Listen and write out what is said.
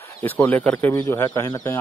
इसको लेकर के भी जो है कहीं ना कहीं।